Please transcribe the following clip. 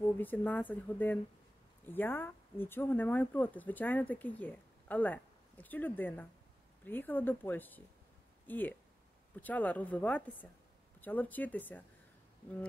По 18 годин. Я нічого не маю проти, звичайно, таке є. Але якщо людина приїхала до Польщі і почала розвиватися, почала вчитися,